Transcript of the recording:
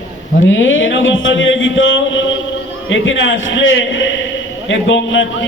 হরে কেন গঙ্গা বিরাজিত? এখানে আসলে এ গঙ্গার।